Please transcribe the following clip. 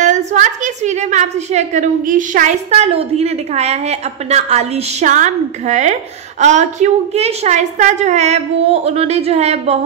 सो आज की इस वीडियो में आपसे शेयर करूंगी, शाइस्ता लोधी ने दिखाया है अपना आलीशान घर, क्योंकि शाइस्ता जो है वो उन्होंने जो है बहुत।